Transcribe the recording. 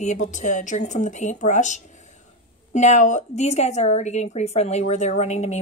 Be able to drink from the paintbrush. Now, these guys are already getting pretty friendly where they're running to me.